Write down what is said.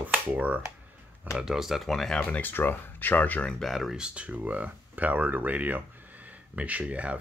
For those that want to have an extra charger and batteries to power the radio, make sure you have